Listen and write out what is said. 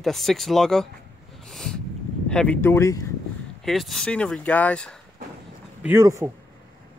The 6 lugger, heavy duty. Here's the scenery, guys. Beautiful.